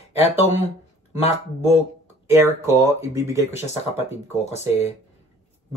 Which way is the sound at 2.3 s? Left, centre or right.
Centre.